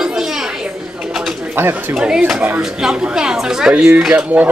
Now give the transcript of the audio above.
I have two holes in mine. But you got more.